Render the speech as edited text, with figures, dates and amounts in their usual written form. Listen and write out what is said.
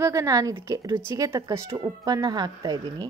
ಇವಾಗ ನಾನು ಇದಕ್ಕೆ ರುಚಿಗೆ ತಕ್ಕಷ್ಟು ಉಪ್ಪನ್ನು ಹಾಕ್ತಾ ಇದ್ದೀನಿ.